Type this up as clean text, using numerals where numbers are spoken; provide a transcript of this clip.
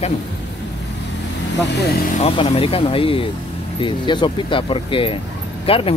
Va pues. Vamos Panamericanos ahí, sí, es sopita, porque carne.